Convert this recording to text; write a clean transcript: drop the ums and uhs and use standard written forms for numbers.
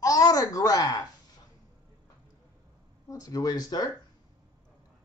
Autograph. That's a good way to start.